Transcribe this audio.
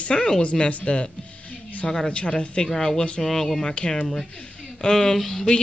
Sound was messed up. So I gotta try to figure out what's wrong with my camera. But